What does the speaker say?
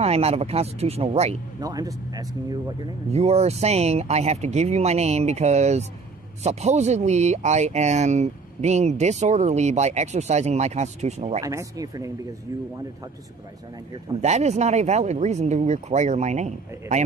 Time out of a constitutional right. No, I'm just asking you what your name is. You are saying I have to give you my name because supposedly I am being disorderly by exercising my constitutional rights. I'm asking you for your name because you wanted to talk to supervisor, and I'm here talking. That is not a valid reason to require my name. I am